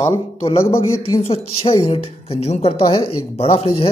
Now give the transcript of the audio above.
तो लगभग ये 306 यूनिट कंज्यूम करता है। एक बड़ा फ्रिज है।